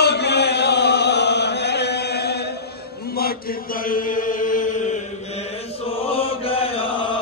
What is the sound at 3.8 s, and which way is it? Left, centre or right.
Chant, left.